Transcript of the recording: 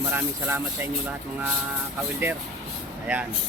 Maraming salamat sa inyo lahat mga kawilder. Ayan.